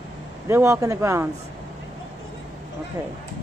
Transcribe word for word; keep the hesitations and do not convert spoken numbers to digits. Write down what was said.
They're walking the grounds. Okay.